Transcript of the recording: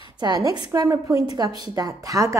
자, next grammar point 갑시다. 다가.